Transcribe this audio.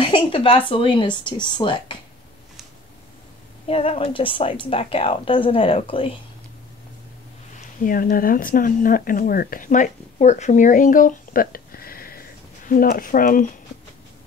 I think the Vaseline is too slick. Yeah, that one just slides back out, doesn't it, Oakley? Yeah, no, that's not gonna work. Might work from your angle, but not from